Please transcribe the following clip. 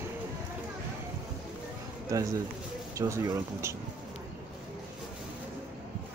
但是就是有人不听。